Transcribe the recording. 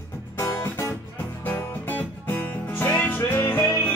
Train, train.